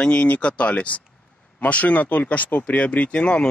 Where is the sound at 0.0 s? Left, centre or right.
Centre.